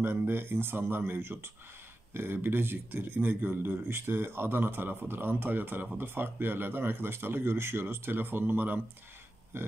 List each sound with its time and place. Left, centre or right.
0.0 s speech: right